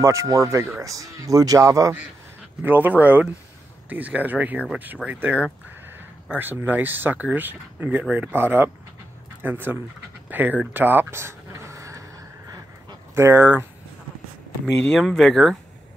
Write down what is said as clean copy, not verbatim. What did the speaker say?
Much more vigorous. Blue Java, middle of the road. These guys right here, which is right there, are some nice suckers. I'm getting ready to pot up. And some paired tops. They're medium vigor.